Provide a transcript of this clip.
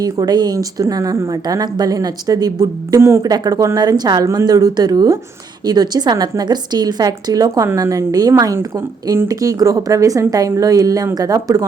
కూడా వేయించుతున్నాను అనమాట. నాకు భలే నచ్చుతుంది. బుడ్డి మూకుడు ఎక్కడ కొన్నారని చాలామంది అడుగుతారు. ఇది వచ్చి సనత్ నగర్ స్టీల్ ఫ్యాక్టరీలో కొన్నానండి. మా ఇంటికి గృహప్రవేశం టైంలో వెళ్ళాం కదా, అప్పుడు.